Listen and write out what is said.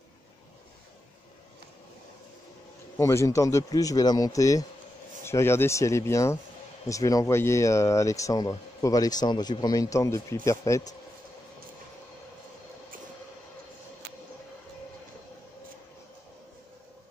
Bon, ben, j'ai une tente de plus, je vais la monter. Je vais regarder si elle est bien. Et je vais l'envoyer à Alexandre. Pauvre Alexandre, je lui promets une tente depuis perpète.